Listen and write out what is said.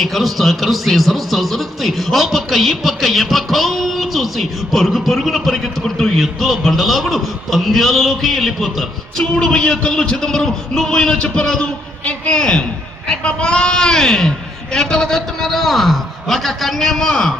కరుస్తా కరుస్తే సరుస్తా సరుస్తే ఆ పక్క ఈ పక్క ఏ పక్క చూసి పరుగు పరుగున పరిగెత్తుకుంటూ ఎద్దుల బండలాగుడు పంద్యాలలోకి వెళ్ళిపోతా. చూడువయ్యా కల్లు చిదంబరం, నువ్వైనా చెప్పరాదు. బాబాయ్ ఎట్లా చేస్తున్నారు? ఒక కన్నేమో.